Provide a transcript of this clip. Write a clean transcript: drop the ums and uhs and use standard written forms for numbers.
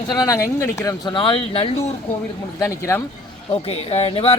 சொன்னால் நாங்கள் எங்கே நிற்கிறோம் சொன்னால் நல்லூர் கோவிலுக்கு முன்னுக்கு தான் நிற்கிறோம். ஓகே, நிவாரண.